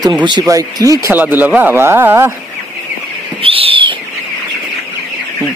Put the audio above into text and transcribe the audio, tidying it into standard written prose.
নতুন ভুসি পাই, কি খেলাধুলা বাবা।